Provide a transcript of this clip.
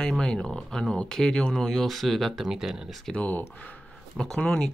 合前の計量の様子だったみたいなんですけど、この2